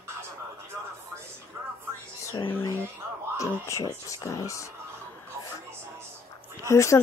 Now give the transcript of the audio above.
Sorry, my thing trips, guys. Here's some.